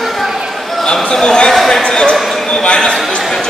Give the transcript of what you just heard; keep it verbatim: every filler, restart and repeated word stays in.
남성부 화이트 벨트 중등부 마이너스 오십팔.